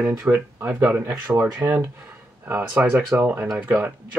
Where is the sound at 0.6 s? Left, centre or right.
Right.